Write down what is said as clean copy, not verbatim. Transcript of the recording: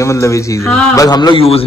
मतलब ये चीज। हाँ। बस हम लोग यूज।